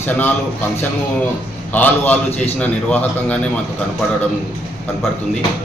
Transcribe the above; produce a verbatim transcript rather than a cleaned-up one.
Function hall function hall వాళ్ళు చేసిన నిర్వాహకంగానే మాకు కనపడడం కనపడుతుంది.